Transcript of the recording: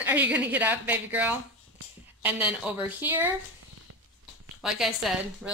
Are you gonna get up, baby girl? And then over here, like I said,